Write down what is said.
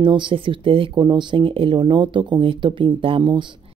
No sé si ustedes conocen el onoto, con esto pintamos.